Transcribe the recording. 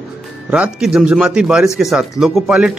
रात की जमजमाती बारिश के साथ लोको पायलट।